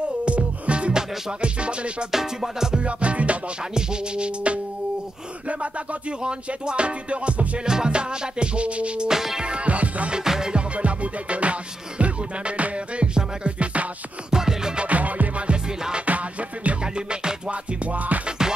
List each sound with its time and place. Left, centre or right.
0.2 s music: right
2.0 s music: centre
2.8 s music: right
3.7 s music: right
7.6 s music: centre
9.1 s music: centre
9.4 s music: right
10.1 s music: centre
10.5 s music: right
14.3 s music: centre
14.8 s music: right
16.8 s music: right
17.5 s music: right
18.4 s music: centre